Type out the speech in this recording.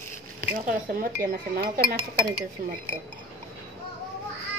Cuma kalau semut ya masih mau kan masukkan itu semut tuh.